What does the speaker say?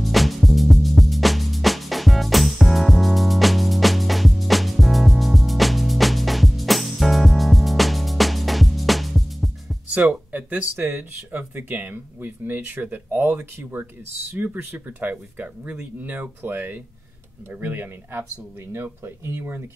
So at this stage of the game, we've made sure that all the keywork is super, super tight. We've got really no play. And by really, I mean absolutely no play anywhere in the